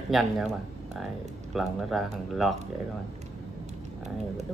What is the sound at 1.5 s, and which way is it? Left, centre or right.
Speech, centre.